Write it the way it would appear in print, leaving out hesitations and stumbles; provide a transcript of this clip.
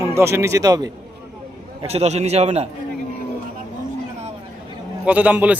10-এর নিচে তো হবে, 110-এর নিচে হবে না। কত দাম বলেছে?